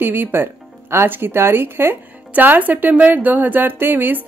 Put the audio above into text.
TV पर। आज की तारीख है 4 सितंबर 2023।